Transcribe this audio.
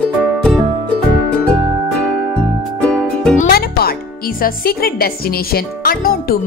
Manapad is a secret destination unknown to